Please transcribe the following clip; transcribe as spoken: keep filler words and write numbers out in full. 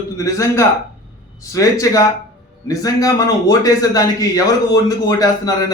నిజంగా స్వేచ్ఛగా, నిజంగా మనం ఓటేసే దానికి ఎవరికి ఎందుకు ఓటేస్తున్నారనే.